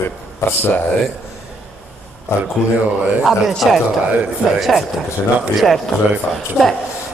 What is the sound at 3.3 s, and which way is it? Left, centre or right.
Speech, centre.